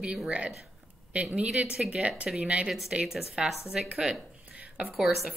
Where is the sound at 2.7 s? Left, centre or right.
Centre.